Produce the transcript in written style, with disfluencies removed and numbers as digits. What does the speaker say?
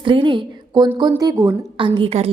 स्त्रीने कोणकोणते गुण अंगीकारले?